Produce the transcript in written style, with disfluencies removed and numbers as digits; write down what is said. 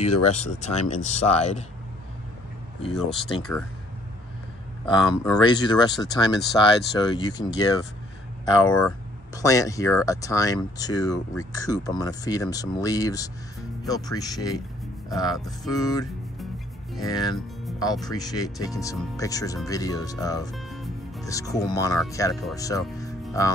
You the rest of the time inside, you little stinker. I'll raise you the rest of the time inside so you can give our plant here a time to recoup. I'm gonna feed him some leaves. He'll appreciate the food, and I'll appreciate taking some pictures and videos of this cool monarch caterpillar. So.